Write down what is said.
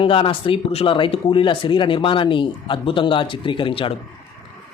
తెలంగాణ స్త్రీ పురుషుల రైతు కూలీల శరీర నిర్మాణాన్ని అద్భుతంగా చిత్రీకరించాడు.